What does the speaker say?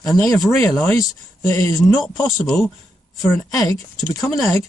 And they have realised that it is not possible for an egg to become an egg.